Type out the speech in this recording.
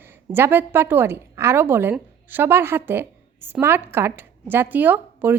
জাবেদ পাটোয়ারী আরও বলেন, সবার হাতে স্মার্ট কার্ড জাতীয়।